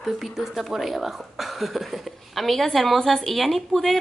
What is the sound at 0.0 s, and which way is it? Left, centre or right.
A woman's voice, centre.